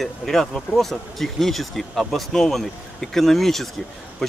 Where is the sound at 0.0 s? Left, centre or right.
Centre.